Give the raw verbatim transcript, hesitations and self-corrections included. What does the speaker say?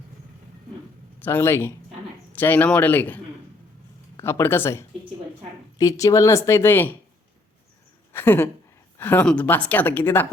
चांगलं आहे की? छान आहे. चायना मॉडेल आहे का? कापड कसं आहे? टिचेबल छान आहे. टिचेबल नसतंय ते. बासके आता किती दाखव.